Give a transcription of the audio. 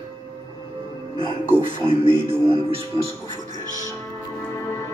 Now go find me the one responsible for this.